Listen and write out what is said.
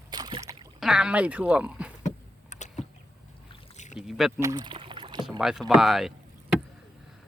น้ำไม่ท่วม อีกเบ็ด สบายสบาย